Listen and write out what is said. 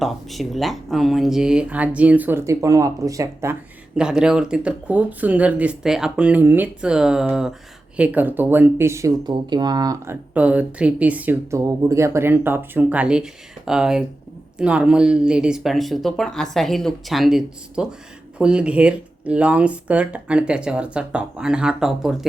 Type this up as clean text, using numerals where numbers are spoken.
Top शिवला आहे. म्हणजे हा जीन्सवरती पण वापरू शकता, घागऱ्यावरती तर खूप सुंदर दिसतंय. आपण नेहमीच हे करतो, वन पीस शिवतो किंवा थ्री पीस शिवतो, गुडघ्यापर्यंत टॉप शिवून खाली normal ladies pant शिवतो, पण असाही लुक छान दिसतो. फुल घेर, लाँग स्कर्ट आणि त्याच्यावरचा टॉप आणि हा टॉपवरती.